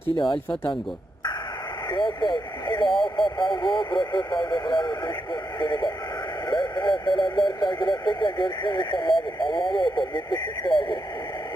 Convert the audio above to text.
Kilo Alfa Tango. QSL Kilo Alfa Tango, burası Tango Bravo 5 Lima. Mersin'den selamlar, saygılar. Tekrar görüşürüz inşallah abi. Allah'a emanet ol. 73 kaldı.